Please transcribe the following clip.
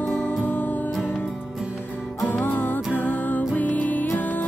Although we